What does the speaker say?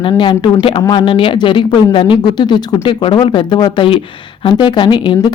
అనన్య అంటూ ఉంటే, అమ్మ అనన్య, జరిగిపోయిందాన్ని గుర్తు తెచ్చుకుంటే గొడవలు పెద్దవవుతాయి, అంతేకాని ఎందుకు?